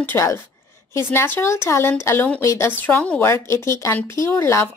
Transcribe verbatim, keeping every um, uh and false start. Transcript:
Twelve. His natural talent, along with a strong work ethic and pure love.